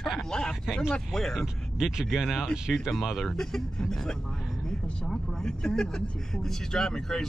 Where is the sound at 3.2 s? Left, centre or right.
Centre.